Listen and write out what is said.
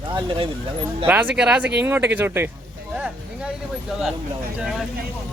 റാസിക്ക് റാസിക്ക് ഇങ്ങോട്ടേക്ക് ചൂട്ട്.